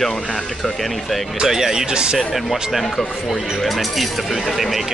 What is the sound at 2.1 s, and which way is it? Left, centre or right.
Speech, centre.